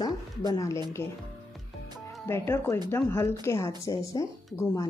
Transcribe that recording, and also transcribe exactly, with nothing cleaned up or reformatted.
बना लेंगे। बैटर को एकदम हल्के हाथ से ऐसे घुमाना।